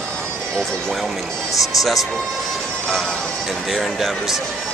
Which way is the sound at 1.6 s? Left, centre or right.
Centre.